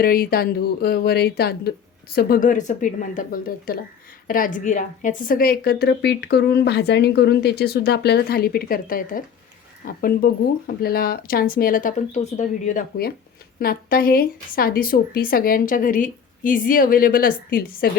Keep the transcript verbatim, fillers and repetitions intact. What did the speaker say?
वरळी तांदूळ, वरळी तांदूळचं भगरचं पीठ म्हणतात बोलतात त्याला, राजगिरा, याचं सगळं एकत्र पीठ करून भाजणी करून त्याचेसुद्धा आपल्याला थालीपीठ करता येतात. आपण बघू, आपल्याला चान्स मिळाला तर आपण तोसुद्धा व्हिडिओ दाखवूया. पण आत्ता हे साधी सोपी सगळ्यांच्या घरी इझी अवेलेबल असतील सगळे.